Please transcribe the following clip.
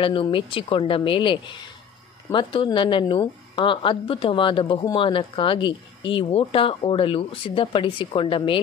ಮೆಚ್ಚಿಕೊಂಡ ಮೇಲೆ ಮತ್ತು ನನ್ನನ್ನು ಆ ಅದ್ಭುತವಾದ ಬಹುಮಾನಕ್ಕಾಗಿ ಈ ಓಟ ಓಡಲು ಸಿದ್ಧಪಡಿಸಿಕೊಂಡ ಮೇಲೆ.